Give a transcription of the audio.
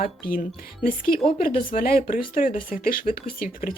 Пін. Низький опір дозволяє пристрою досягти швидкості відкриття.